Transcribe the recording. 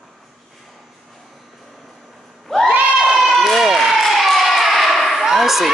Yeah. Nicely.